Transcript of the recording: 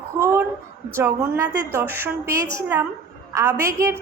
যখন জগন্নাথের দর্শন পেয়েছিলাম, আবেগের।